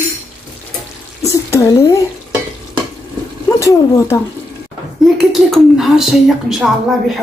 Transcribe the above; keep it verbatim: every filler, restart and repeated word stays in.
نسدو عليه ونطفيو البوطه. يا قلت لكم نهار شيق ان شاء الله. بحول.